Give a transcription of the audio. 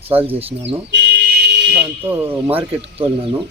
సాగు చేసినాను. దాంతో మార్కెట్కి తోలినాను.